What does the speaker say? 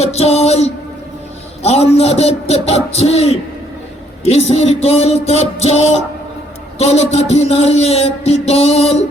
চাই। আমরা দেখতে পাচ্ছি ইসির কল কবজা, কলকাঠি নাড়িয়ে একটি দল।